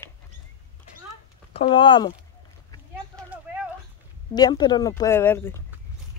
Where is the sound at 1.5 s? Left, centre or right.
Centre.